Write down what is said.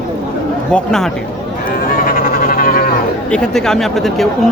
বকনাহাটে। এখান থেকে আমি আপনাদেরকে।